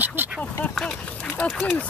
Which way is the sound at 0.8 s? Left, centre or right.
Centre.